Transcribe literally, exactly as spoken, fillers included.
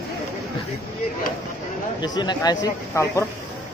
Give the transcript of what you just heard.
Jesse naik I C, Kalper.